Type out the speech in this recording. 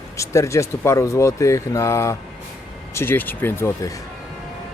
40 paru złotych na 35 złotych.